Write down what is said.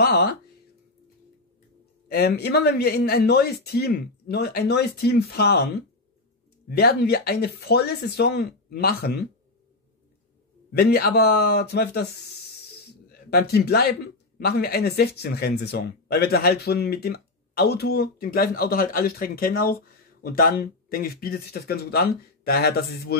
Immer wenn wir in ein neues Team fahren, werden wir eine volle Saison machen. Wenn wir aber zum Beispiel das beim Team bleiben, machen wir eine 16-Rennsaison. Weil wir da halt schon mit dem Auto, dem gleichen Auto halt alle Strecken kennen auch. Und dann, denke ich, bietet sich das ganz gut an. Daher, das ist wohl